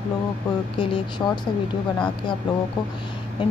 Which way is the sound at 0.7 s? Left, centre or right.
Left.